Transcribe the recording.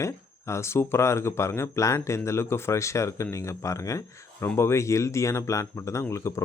சூப்பராக இருக்குது பாருங்கள். பிளான்ட் எந்த அளவுக்கு ஃப்ரெஷ்ஷாக இருக்குதுன்னு நீங்கள் பாருங்கள். ரொம்பவே ஹெல்த்தியான பிளான்ட் மட்டும் தான் உங்களுக்கு.